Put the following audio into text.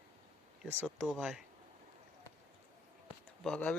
Yo soto bhai. Baga.